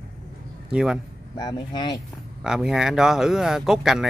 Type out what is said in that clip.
Nhiêu anh? 32. 32. Anh đo thử cốt cành này.